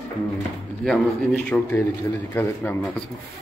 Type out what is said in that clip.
Yalnız iniş çok tehlikeli. Dikkat etmem lazım.